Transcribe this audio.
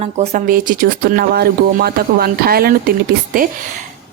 కోసం వేచి చూస్తున్న వారు గోమాతకు వంకాయలను తినిపిస్తే.